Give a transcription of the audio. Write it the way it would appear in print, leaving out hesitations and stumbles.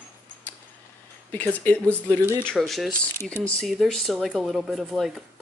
Because it was literally atrocious. You can see there's still like a little bit of like